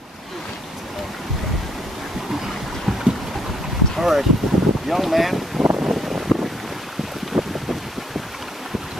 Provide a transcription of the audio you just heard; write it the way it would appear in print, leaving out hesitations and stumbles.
All right, young man.